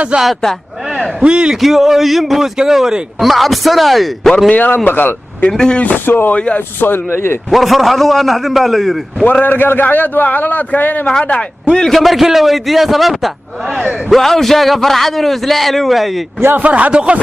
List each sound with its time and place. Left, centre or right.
0.1 s a man's voice: right
1.5 s a man's voice: centre
4.5 s a man's voice: left
4.8 s a man's voice: left
5.5 s speech: centre
6.0 s speech: left
6.3 s a man's voice: left
6.8 s speech: left
7.5 s a man's voice: centre
9.4 s a man's voice: left
11.7 s a man's voice: centre
16.5 s speech: right
16.9 s a man's voice: right